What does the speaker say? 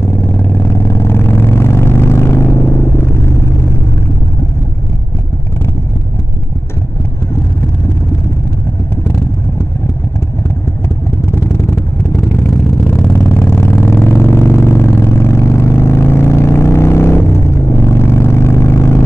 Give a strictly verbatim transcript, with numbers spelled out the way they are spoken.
(no speech)